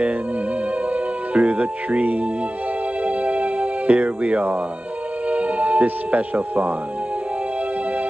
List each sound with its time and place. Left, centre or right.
0.8 s speech: right
3.0 s music: right
5.3 s speech: right